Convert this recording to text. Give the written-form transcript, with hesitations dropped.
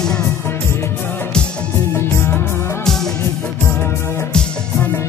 पड़ेगा दुनिया में दोबारा। हमें।